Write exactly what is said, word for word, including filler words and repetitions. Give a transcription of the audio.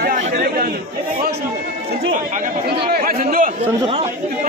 Sanju.